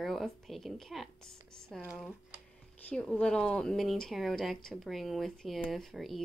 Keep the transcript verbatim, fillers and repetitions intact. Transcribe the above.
Tarot of Pagan Cats. So cute little mini tarot deck to bring with you for